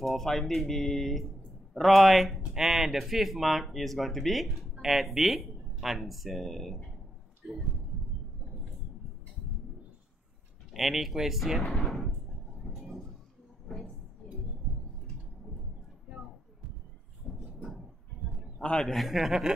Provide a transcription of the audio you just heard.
For finding the ROI, and the fifth mark is going to be at the answer. Any question? Ah,